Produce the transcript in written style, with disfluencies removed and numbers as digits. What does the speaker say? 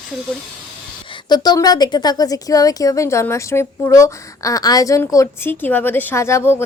শুরু করি। তো তোমরাও দেখতে থাকো যে কীভাবে কীভাবে জন্মাষ্টমীর পুরো আয়োজন করছি, কীভাবে ওদের সাজাবো।